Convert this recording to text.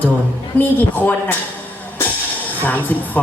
โจร มีกี่คนอ่ะ 30